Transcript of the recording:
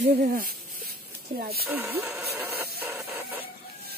Cilaka.